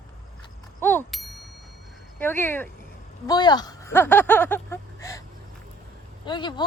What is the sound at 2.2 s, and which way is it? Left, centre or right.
Speech, centre.